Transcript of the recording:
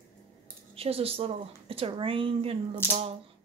She has this little, it's a ring and the ball.